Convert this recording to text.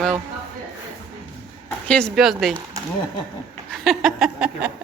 Well, his birthday.